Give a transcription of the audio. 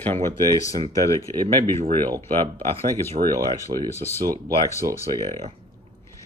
Come with a synthetic, it may be real, but I think it's real actually. It's a silk, black silk Sageo.